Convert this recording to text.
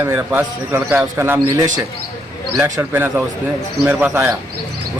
मेरे पास एक लड़का है, उसका नाम नीलेश है, ब्लैक शर्ट पहना था उसने, उसको मेरे पास आया।